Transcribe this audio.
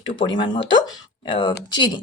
একটু পরিমাণ মতো চিনি।